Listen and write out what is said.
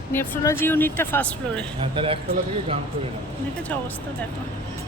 Nephrology ইউনিটটা first ফ্লোরে। হ্যাঁ, তাহলে একতলা থেকে গ্রাউন্ড ফ্লোরে না। দেখেছো অবস্থা দেখো।